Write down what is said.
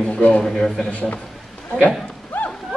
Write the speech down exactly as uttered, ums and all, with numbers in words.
We'll go over here and finish up. Okay?